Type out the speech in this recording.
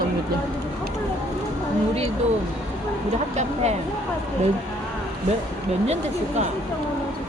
너무 좋지. 우리도 우리 학교 앞에 몇 년 됐을까?